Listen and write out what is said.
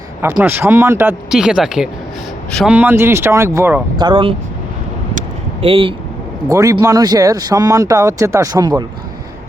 আপনার সম্মানটা টিকে থাকে। সম্মান জিনিসটা অনেক বড়, কারণ এই গরিব মানুষের সম্মানটা হচ্ছে তার সম্বল।